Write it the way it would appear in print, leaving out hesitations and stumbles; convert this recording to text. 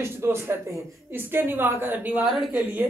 दृष्टि दोष कहते हैं। इसके निवारण के लिए।